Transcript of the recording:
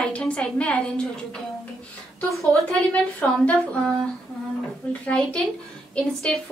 Right hand side में arrange हो चुके होंगे। तो fourth element from the right end in step।